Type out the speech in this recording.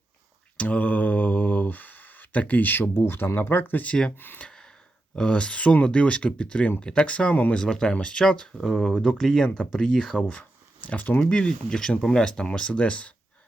Такий, що був там на практиці. Стосовно дилерської підтримки. Так само ми звертаємось в чат. До клієнта приїхав автомобіль, якщо не помиляюсь, там Mercedes.